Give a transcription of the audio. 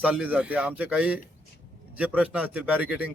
चालली जाते. आमचे काही जे प्रश्न असतील, बॅरिकेटिंग.